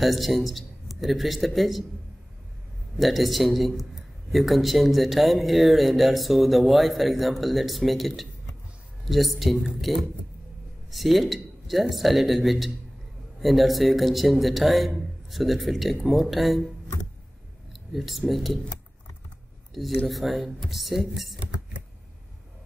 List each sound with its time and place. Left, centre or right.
0.0 s speech: centre
3.0 s speech: centre
17.9 s speech: centre
19.7 s speech: centre
21.4 s a sound: right